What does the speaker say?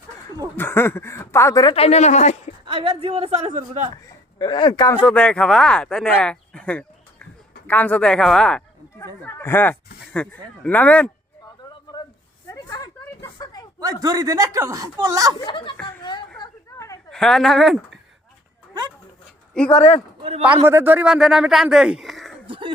পা ধরে টাইনা না ভাই। আমি আর জীবনে চালু করবো না। কামসো দেয় খাবা তাই না? কামসো দেয় খাবা। হ্যাঁ, নামেন। ওই দড়ি দেন একটা, পড়লাম। হ্যাঁ, নামেন। ই করেন, পার মধ্যে দড়ি বাঁধেন, আমি টান দেই।